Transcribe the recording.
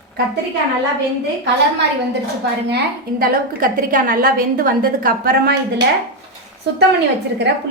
கத்திரிக்காய் நல்லா வெந்து கலர் மாதிரி வந்துருச்சு பாருங்க. இந்த அளவுக்கு கத்திரிக்காய் நல்லா வெந்து வந்ததுக்கு அப்புறமா இதில் சுத்தம் பண்ணி வச்சிருக்கிற